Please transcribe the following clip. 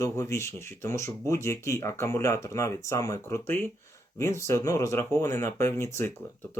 Довговічніші, тому що будь-який акумулятор, навіть самий крутий, він все одно розрахований на певні цикли. Тобто